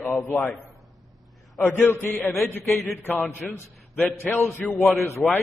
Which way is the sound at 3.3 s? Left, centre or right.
Left.